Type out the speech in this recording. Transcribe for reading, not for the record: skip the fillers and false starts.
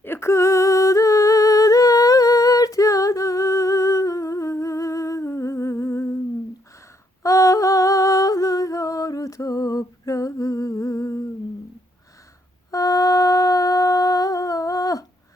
Yıkıldı dört yanım, ağlıyor toprağım. Ah.